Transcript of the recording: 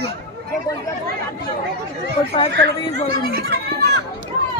ওর পায়ের তলা থেকেই বল বেরিয়ে গেছে।